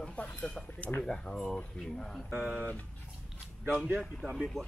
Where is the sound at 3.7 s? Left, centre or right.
Right.